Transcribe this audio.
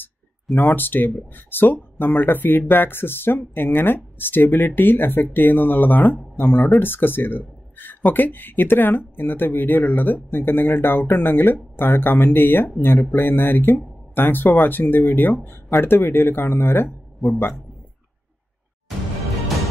Not stable. So നമ്മളുടെ feedback system എങ്ങനെ സ്റ്റെബിലിറ്റിയിൽ effect ചെയ്യുന്നു എന്നുള്ളതാണ് നമ്മളോട് ഡിസ്കസ് ചെയ്തത്. ഓക്കെ, ഇത്രയാണ് ഇന്നത്തെ വീഡിയോയിലുള്ളത്. നിങ്ങൾക്ക് എന്തെങ്കിലും ഡൗട്ട് ഉണ്ടെങ്കിൽ താഴെ കമൻറ്റ് ചെയ്യുക, ഞാൻ റിപ്ലൈ ചെയ്യുന്നതായിരിക്കും. Thanks for watching the video. അടുത്ത വീഡിയോയിൽ കാണുന്നവരെ ഗുഡ് ബൈ.